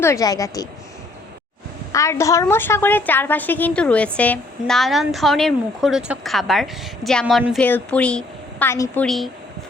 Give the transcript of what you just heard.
জায়গাটি। আর ধর্মসাগরের চারপাশে কিন্তু রয়েছে নানান ধরনের মুখরোচক খাবার, যেমন ভেলপুরি, পানিপুরি।